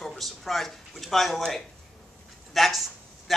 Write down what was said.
Surprise, which, by the way, that's